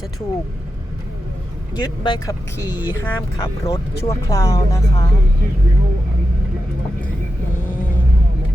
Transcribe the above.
จะถูก ยึดใบขับขี่ห้ามขับรถชั่วคราวนะคะ